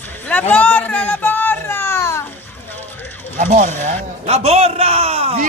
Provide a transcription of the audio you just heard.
La borra, la borra! La borra? La borra!